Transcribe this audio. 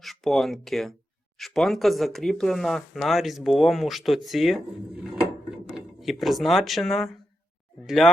Шпонки. Шпонка закріплена на різьбовому штоці і призначена для